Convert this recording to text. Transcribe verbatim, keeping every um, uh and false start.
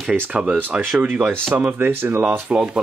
Case covers. I showed you guys some of this in the last vlog, but